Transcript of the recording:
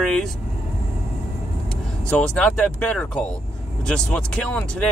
So it's not that bitter cold. Just what's killing today.